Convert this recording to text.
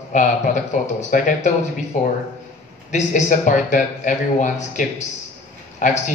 Product photos. Like I told you before, this is a part that everyone skips. I've seen